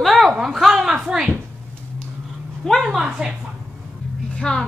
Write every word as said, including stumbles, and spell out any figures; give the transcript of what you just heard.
Move! I'm calling my friend. Where's my cell phone? Calm.